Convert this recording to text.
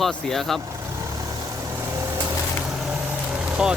ข้อเสียครับ ข้อ